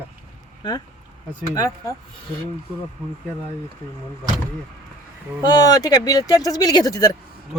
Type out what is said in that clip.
हा? असे हा? हा? तुला फोन केला येतोय म्हणून बाहेर ये. हो, ते काय बिल त्यांचंच बिल घेत होती तर.